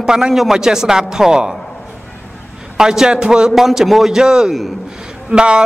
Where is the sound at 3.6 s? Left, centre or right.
Centre.